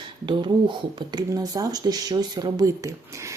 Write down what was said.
До руху, потрібно завжди щось робити.